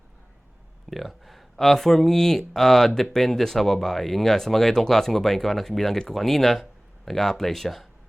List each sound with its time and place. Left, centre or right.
0.9 s speech: centre